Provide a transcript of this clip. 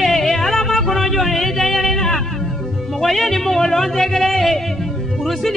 Ala ma kɔnɔ jɔ ye tɛ yɛlɛ la mɔgɔ ye ni mɔgɔ lɔn tɛ kelen ye kurusi.